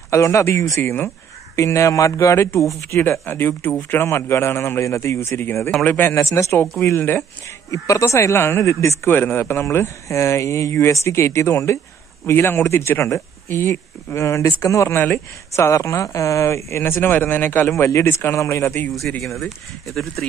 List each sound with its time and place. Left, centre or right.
0.1 s a man's voice: left
3.1 s a man's voice: left
5.4 s speech: left
6.0 s speech: left
6.8 s speech: left
7.7 s a man's voice: left
17.6 s a man's voice: left
19.2 s speech: centre